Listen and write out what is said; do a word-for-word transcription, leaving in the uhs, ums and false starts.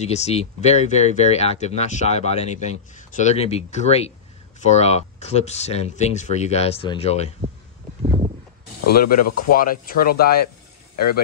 You can see, very, very, very active, not shy about anything. So they're gonna be great for uh, clips and things for you guys to enjoy. A little bit of aquatic turtle diet. Everybody.